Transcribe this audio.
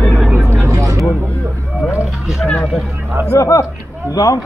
Znam.